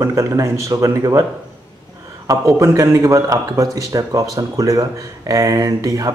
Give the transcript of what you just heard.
Open कर लेना। Install करने के बाद आप ओपन करने के बाद आपके पास इस टाइप का ऑप्शन खुलेगा एंड यहाँ।